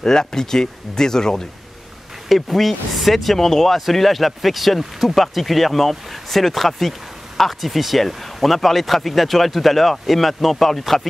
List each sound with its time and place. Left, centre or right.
0.0 s speech: left
2.2 s speech: centre
3.3 s speech: centre